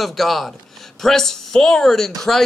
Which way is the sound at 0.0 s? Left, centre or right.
Centre.